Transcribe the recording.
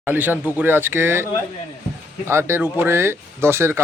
আলিশান পুকুরে আজকে 8-এর উপরে 10-এর।